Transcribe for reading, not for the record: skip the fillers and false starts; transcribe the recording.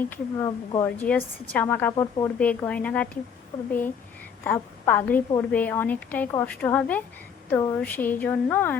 Gorgeous জামা কাপড় পরবে, গয়নাগাটি পরবে, তারপর পাগড়ি পরবে, অনেকটাই কষ্ট হবে। তো সেই জন্য।